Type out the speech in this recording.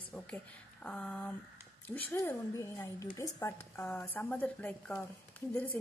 Okay, usually there won't be any night duties, but some other, like if there is